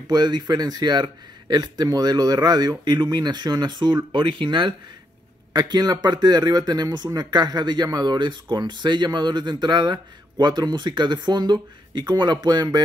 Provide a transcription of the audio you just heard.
Puede diferenciar este modelo de radio, iluminación azul original. Aquí en la parte de arriba tenemos una caja de llamadores con 6 llamadores de entrada, 4 músicas de fondo y como la pueden ver.